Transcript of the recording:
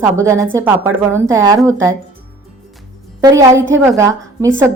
साबुदाण्याचे पापड बनवून तयार होत आहेत. तर या इथे बघा, मी.